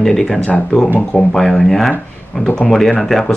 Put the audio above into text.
Menjadikan satu, mengcompile-nya untuk kemudian nanti aku